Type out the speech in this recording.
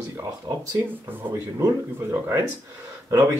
Muss ich 8 abziehen, dann habe ich hier 0, Übertrag 1. Dann habe ich